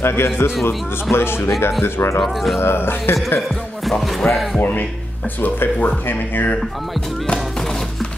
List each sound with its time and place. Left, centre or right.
0.0 s a man's voice: left
1.1 s music: left
1.8 s a man's voice: left
2.2 s speech: centre
2.6 s music: left
4.2 s speech: centre
4.6 s speech: left